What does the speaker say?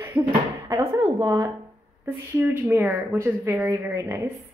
I also have this huge mirror, which is very, very nice.